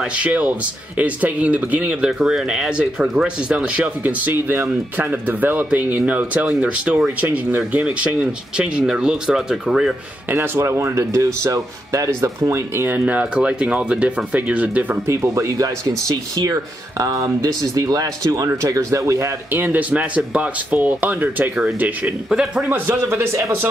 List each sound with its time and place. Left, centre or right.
0.0 s speech: centre
2.0 s speech: centre
10.3 s speech: right
12.1 s speech: right
13.0 s speech: centre
15.0 s speech: right
17.0 s speech: right
18.5 s speech: right
19.5 s speech: right
22.3 s speech: centre
22.7 s speech: right